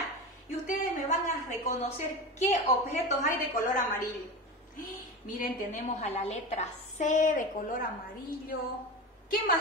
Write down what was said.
Y ustedes me van a reconocer qué objetos hay de color amarillo. Miren, tenemos a la letra C de color amarillo. ¿Qué más?